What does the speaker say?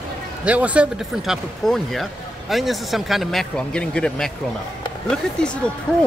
They also have a different type of prawn here. I think this is some kind of mackerel. I'm getting good at mackerel now. Look at these little prawns.